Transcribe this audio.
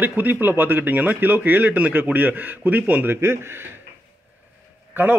குதிப்பில் பார்த்துக்கிட்டிங்கன்னா கிலோக்கு 7-8 நிற்கக்கூடிய குதிப்பு வந்திருக்கு. கண.